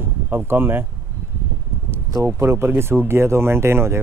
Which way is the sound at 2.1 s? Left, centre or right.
Right.